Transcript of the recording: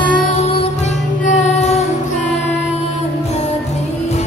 Rendahkan hati.